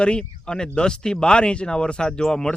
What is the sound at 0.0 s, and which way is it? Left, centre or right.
Speech, left.